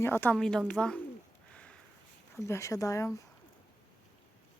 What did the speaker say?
O, tam idą dwa. Sobie siadają.